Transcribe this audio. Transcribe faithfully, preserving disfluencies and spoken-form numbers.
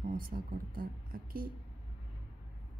Vamos a cortar aquí.